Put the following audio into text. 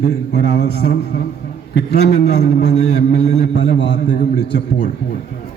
ഒരവസരം കിട്ടണമെന്ന് പറഞ്ഞപ്പോൾ ഞാൻ MLA പല ഭാഗത്തേക്കും വിളിച്ചപ്പോൾ.